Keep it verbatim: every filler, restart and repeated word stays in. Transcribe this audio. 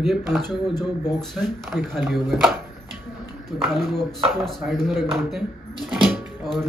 ये पांचों जो बॉक्स हैं ये खाली हो गए, तो खाली बॉक्स को साइड में रख देते हैं। और।